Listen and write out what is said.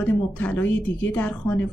مبتلای دیگه در.